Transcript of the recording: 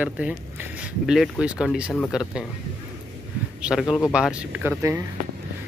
करते हैं, ब्लेड को इस कंडीशन में करते हैं, सर्कल को बाहर शिफ्ट करते हैं।